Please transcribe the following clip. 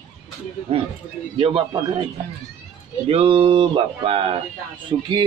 देव बाप्पा करायचा. देव बाप्पा सुखी.